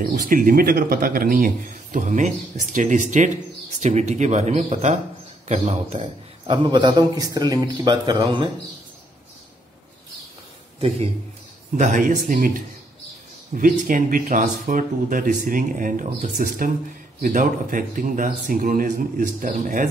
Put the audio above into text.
उसकी लिमिट अगर पता करनी है तो हमें steady state stability के बारे में पता करना होता है। अब मैं बताता हूं किस तरह लिमिट की बात कर रहा हूं मैं। देखिए, the highest limit which can be transferred to the receiving end of the system without affecting the synchronism is termed as।